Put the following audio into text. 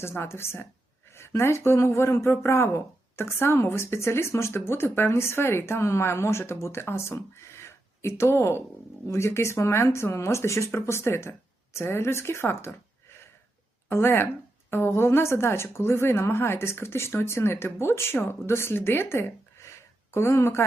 Знати все. Навіть коли ми говоримо про право, так само ви спеціаліст можете бути в певній сфері, і там ви можете бути асом. І то в якийсь момент ви можете щось пропустити. Це людський фактор. Але головна задача, коли ви намагаєтесь критично оцінити будь-що, дослідити, коли ми вмикаємо